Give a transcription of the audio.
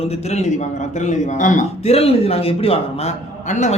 வந்து திரள் நிதி வாங்குறோம், திரள் நிதி வாங்குறோம். ஆமா. திரள் நிதி நாங்க எப்படி வாங்குறோம்னா, அண்ணன்.